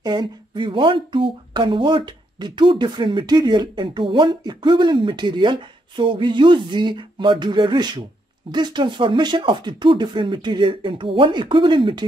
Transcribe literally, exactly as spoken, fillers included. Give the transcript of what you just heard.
And we want to convert the two different material into one equivalent material, so we use the modular ratio. This transformation of the two different material into one equivalent material.